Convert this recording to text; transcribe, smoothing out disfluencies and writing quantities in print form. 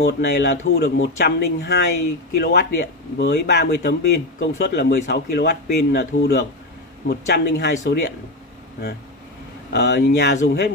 Này là thu được 102 kW điện với 30 tấm pin, công suất là 16 kW pin là thu được 102 số điện. Nhà dùng hết.